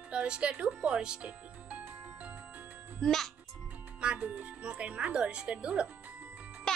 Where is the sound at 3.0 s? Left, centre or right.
Centre.